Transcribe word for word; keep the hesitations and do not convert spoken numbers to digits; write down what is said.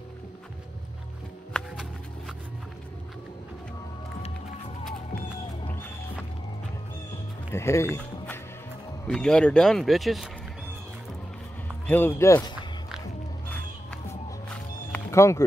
Hey, we got her done, bitches. Hill of Death. Conquered.